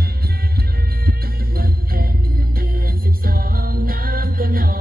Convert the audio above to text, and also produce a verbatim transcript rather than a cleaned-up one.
วันเพ็ญเดือนสิบสองน้ำก็นอง